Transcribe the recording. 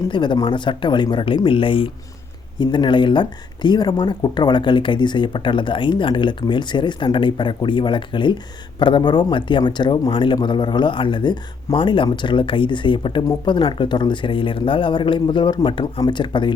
எந்த விதமான சட்ட வழிமுறைகளும் இல்லை. இந்த நிலையில்தான் தீவிரமான குற்ற வழக்குகளில் கைது செய்யப்பட்ட அல்லது 5 ஆண்டுகளுக்கு மேல் சிறை தண்டனை பெறக்கூடிய வழக்குகளில் பிரதமரோ, மத்திய அமைச்சரோ, மாநில முதல்வர்களோ அல்லது மாநில அமைச்சர்களோ கைது செய்யப்பட்டு 30 நாட்கள் தொடர்ந்து சிறையில் இருந்தால் அவர்களை முதல்வர் மற்றும் அமைச்சர் பதவியில்.